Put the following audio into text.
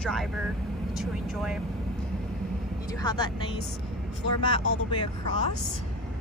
Driver to enjoy. You do have that nice floor mat all the way across.